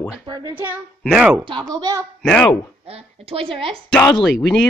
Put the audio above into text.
Like Burger Town? No. Taco Bell? No. Toys R Us? Dudley, we need